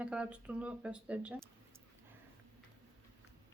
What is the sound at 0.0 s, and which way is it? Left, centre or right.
Speech, centre.